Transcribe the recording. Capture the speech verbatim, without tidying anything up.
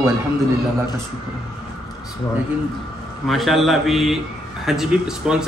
अल्हम्दुलिल्लाह, अल्लाह का शुक्र है। लेकिन माशाअल्लाह अभी हज भी स्पॉन्सर।